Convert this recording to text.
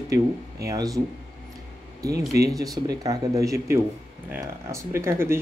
CPU em azul e em verde a sobrecarga da GPU, né? A sobrecarga da